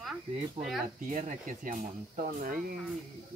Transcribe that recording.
Sí, por la tierra que se amontona ahí.